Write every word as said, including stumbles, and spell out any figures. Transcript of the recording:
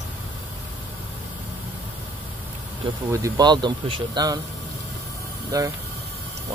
Careful with the ball, don't push it down. There.